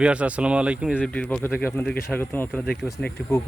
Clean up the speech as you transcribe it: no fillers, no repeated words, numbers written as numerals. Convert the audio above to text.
Viewers, আসসালামু আলাইকুম। এজেডির পক্ষ থেকে আপনাদেরকে স্বাগতম। আপনারা দেখতে পাচ্ছেন একটি পুকুর।